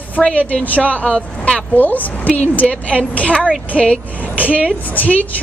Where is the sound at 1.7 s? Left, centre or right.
Left.